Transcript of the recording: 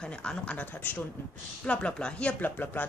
Keine Ahnung, anderthalb Stunden. Bla bla bla, hier, bla bla bla.